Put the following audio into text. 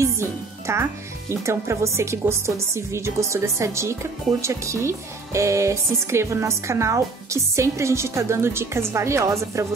Lisinho, tá? Então, pra você que gostou desse vídeo, gostou dessa dica, curte aqui, se inscreva no nosso canal, que sempre a gente tá dando dicas valiosas pra você.